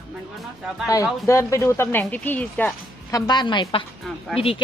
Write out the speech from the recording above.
มันก็เนาะชาวบ้าน ไป เขา เดินไปดูตำแหน่งที่พี่จะทำบ้านใหม่ปะ อ่ะไป วิธี